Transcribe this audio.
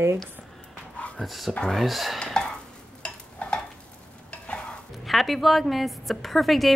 That's a surprise. Happy Vlogmas. It's a perfect day.